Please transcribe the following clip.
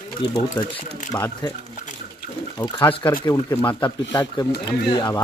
ये बहुत अच्छी बात है और ख़ास करके उनके माता पिता के हम भी आभार।